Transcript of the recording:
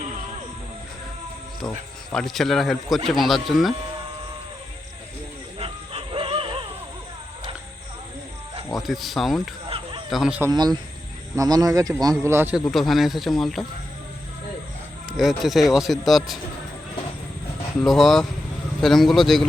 তো পার্টির ছেলেরা হেল্প করছে বাঁধার জন্যে। অতীত সাউন্ড। তখন সব মাল নামানো হয়ে গেছে, বাঁশগুলো আছে, দুটো ভ্যানে এসেছে মালটা। এ হচ্ছে সেই অসিত দাস লোহা ফ্রেমগুলো যেগুলো।